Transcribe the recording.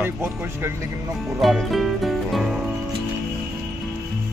बहुत कोशिश करी लेकिन उन्होंने गुर्रा रहे थे।